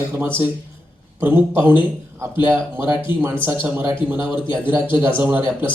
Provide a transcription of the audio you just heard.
कार्यक्रमाचे प्रमुख पाहुणे, आपल्या मराठी माणसाच्या मराठी मनावरती अधिराज्य गाजवणारे आपल्या.